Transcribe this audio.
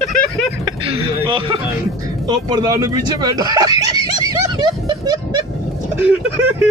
ओ प्रधान पीछे बैठा।